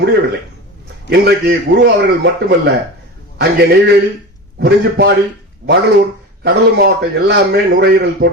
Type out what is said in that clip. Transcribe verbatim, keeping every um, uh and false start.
முடியவில்லை. இன்றைக்கு குரு அவர்கள் மட்டுமல்ல, அங்கே நெய்வேலி, குறிஞ்சிப்பாடி, வடலூர், கடலூர் மாவட்டம் எல்லாமே நுரையீரல்.